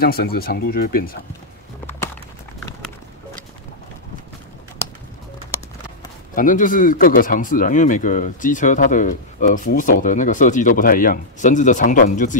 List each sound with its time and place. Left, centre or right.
0.0 s speech: left
6.3 s speech: left